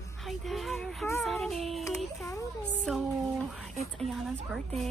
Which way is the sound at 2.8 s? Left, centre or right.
Centre.